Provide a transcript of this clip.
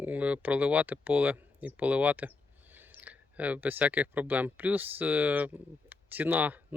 проливати поле і поливати без всяких проблем. Плюс ціна.